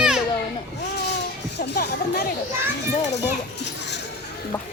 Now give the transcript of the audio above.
ಇಲ್ಲದ ಅವನು. ಬಾ.